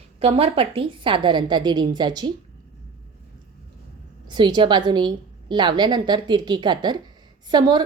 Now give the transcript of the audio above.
कमरपट्टी साधारणतः 1.5 इंचाची सुईच्या बाजूने लावल्यानंतर तिरकी कातर समोर.